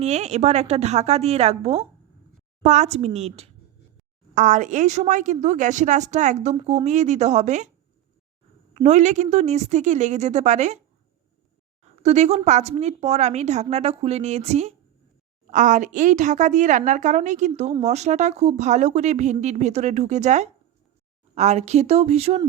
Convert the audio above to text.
নিয়ে এবার একটা ঢাকা দিয়ে রাখবো 5 মিনিট। আর এই সময় কিন্তু গ্যাসের আঁচটা একদম কমিয়ে দিতে হবে, নইলে কিন্তু নিচ থেকে লেগে যেতে পারে। তো দেখুন 5 মিনিট পর আমি ঢাকনাটা খুলে নিয়েছি। আর এই ঢাকা দিয়ে রান্নার কারণেই কিন্তু মশলাটা খুব ভালো করে ভেন্ডির ভেতরে ঢুকে যায় আর খেতেও ভীষণ।